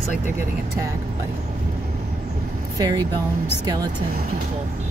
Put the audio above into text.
It's like they're getting attacked by fairy bone skeleton people.